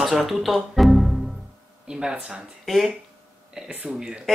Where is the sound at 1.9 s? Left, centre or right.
Centre.